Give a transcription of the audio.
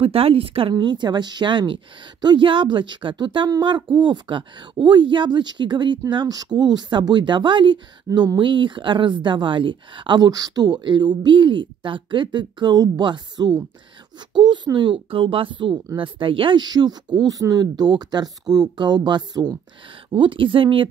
пытались кормить овощами. То яблочко, то там морковка. Ой, яблочки, говорит, нам в школу с собой давали, но мы их раздавали. А вот что любили, так это колбасу. Вкусную колбасу, настоящую вкусную докторскую колбасу. Вот и заметно.